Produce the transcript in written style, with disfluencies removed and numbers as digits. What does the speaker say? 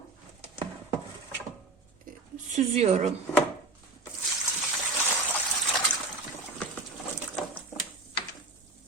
Süzüyorum.